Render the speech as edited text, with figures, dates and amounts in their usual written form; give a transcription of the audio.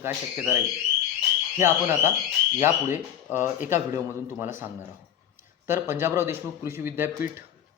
काय शक्यता राहील, हे आपण आता यापुढे एका व्हिडिओमधून तुम्हाला सांगणार आहोत. तर पंजाबराव देशमुख कृषी विद्यापीठ.